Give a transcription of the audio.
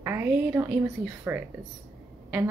I don't even see frizz. And